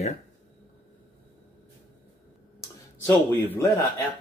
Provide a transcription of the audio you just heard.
So we've let our apple